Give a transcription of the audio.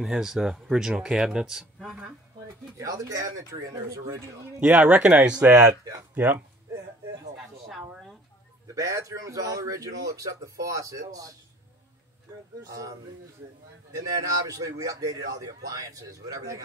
It has the original cabinets. Uh-huh. Yeah, all the cabinetry in there is original. Yeah, I recognize that. Yeah. Yep. It's got a shower in it. The bathroom's all original except the faucets. And then obviously we updated all the appliances, but everything